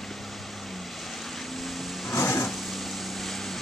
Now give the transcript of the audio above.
(no speech)